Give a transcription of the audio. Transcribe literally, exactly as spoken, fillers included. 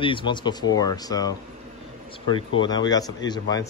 These once before, so it's pretty cool. Now we got some Asian vine.